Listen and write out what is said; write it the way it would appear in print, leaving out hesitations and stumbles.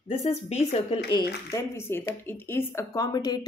This is B circle A, then we say that it is a commutative.